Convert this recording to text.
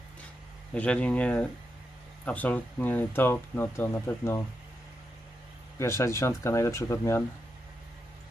Jeżeli nie absolutnie top, no to na pewno pierwsza dziesiątka najlepszych odmian.